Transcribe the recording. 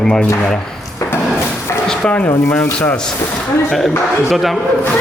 Normalnie nara. Hiszpania, oni mają czas. Dodam.